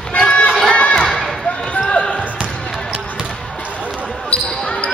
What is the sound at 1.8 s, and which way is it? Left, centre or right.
Basketball bounce, left.